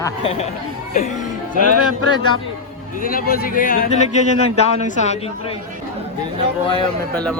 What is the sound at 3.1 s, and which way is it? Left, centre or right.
Speech, left.